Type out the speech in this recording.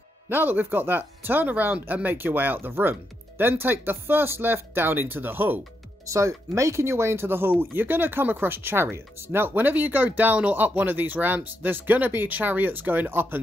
Now that we've got that, turn around and make your way out the room. Then take the first left down into the hall. So, making your way into the hall, you're going to come across chariots. Now, whenever you go down or up one of these ramps, there's going to be chariots going up and